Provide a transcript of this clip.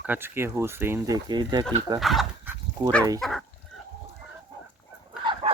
Качки, гуси, індики і декілька курей.